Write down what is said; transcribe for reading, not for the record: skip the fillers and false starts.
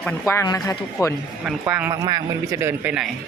มันกว้างนะคะ ทุกคนมันกว้างมากๆ ไม่รู้จะเดินไปไหน